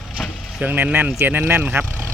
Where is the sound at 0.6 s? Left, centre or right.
Right.